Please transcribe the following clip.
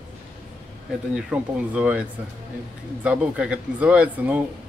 Это не шомпол называется. Забыл, как это называется, но.